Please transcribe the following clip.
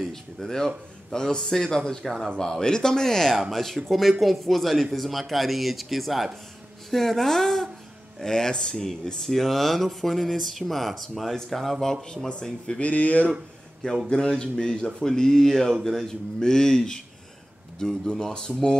Entendeu? Então eu sei data de carnaval. Ele também é, mas ficou meio confuso ali, fez uma carinha de que, sabe? Será? É sim, esse ano foi no início de março, mas carnaval costuma ser em fevereiro, que é o grande mês da folia, o grande mês do nosso mundo.